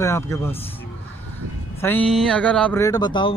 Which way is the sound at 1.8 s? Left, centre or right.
Centre.